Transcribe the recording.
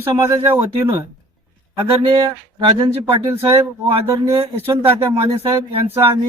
समाजाच्या वतीनं आदरणीय राजनजी पाटील साहेब व आदरणीय यशवंत तात्या माने साहेब यांचा आम्ही.